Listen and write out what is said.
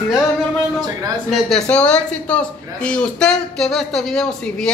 Mi hermano. Muchas gracias. Les deseo éxitos. Gracias. Y usted que ve este video, si bien.